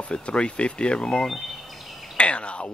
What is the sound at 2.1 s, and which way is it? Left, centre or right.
Cricket, left.